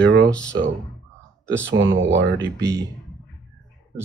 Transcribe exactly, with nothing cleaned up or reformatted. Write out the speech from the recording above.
Zero, so this one will already be.